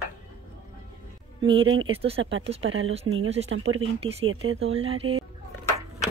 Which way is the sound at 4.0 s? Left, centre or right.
Right.